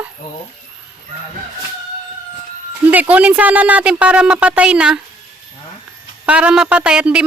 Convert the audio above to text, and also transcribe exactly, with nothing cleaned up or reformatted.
Oo. Hindi, kunin sana natin para mapatay na. Ha? Para mapatay at hindi.